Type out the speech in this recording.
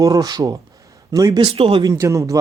Хорошо. Ну і без того він тягнув.